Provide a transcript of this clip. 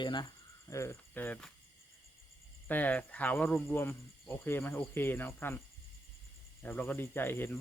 นะ เออ แต่ถามว่ารวมๆโอเคไหมโอเคนะท่าน แต่เราก็ดีใจเห็น